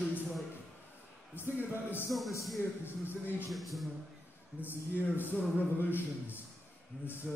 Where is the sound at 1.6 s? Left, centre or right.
Left.